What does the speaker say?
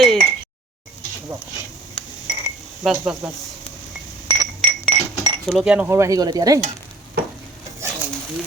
Bus bus bus, জলকীয়া নহৰু আহি গ'ল এতিয়া দেই।